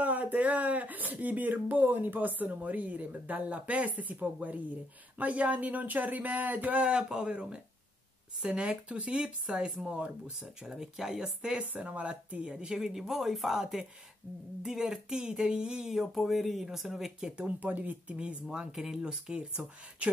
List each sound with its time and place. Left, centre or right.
0.0 s speech: right
6.9 s speech: centre
10.4 s speech: centre
11.7 s speech: right
12.5 s speech: centre
17.5 s speech: right
18.1 s speech: centre
19.0 s speech: centre